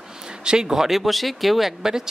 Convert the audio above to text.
সেই ঘরে বসে কেউ একবারে।